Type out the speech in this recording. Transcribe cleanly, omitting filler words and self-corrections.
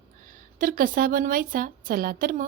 तर कसा बनवायचा, चला तर मग.